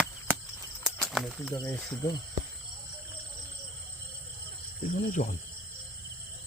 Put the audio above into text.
নতুন জায়গায় এসেছি তো, এখানে জল।